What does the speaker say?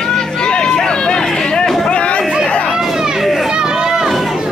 You gotta count faster than that.